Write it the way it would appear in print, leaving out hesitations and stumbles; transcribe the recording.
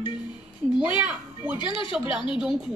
不要，我真的受不了那种苦。